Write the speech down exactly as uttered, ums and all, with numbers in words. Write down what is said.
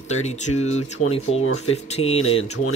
thirty-two, twenty-four, fifteen, and twenty.